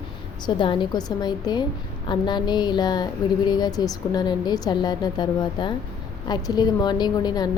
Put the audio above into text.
So దానికోసం అయితే అన్నాన్ని ఇలా విడివిడిగా చేసుకున్నానండి చల్లారిన తర్వాత. యాక్చువల్లీ ఇది మార్నింగ్ వండిన అన్నం.